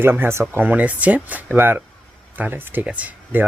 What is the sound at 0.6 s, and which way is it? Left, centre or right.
Speech, centre.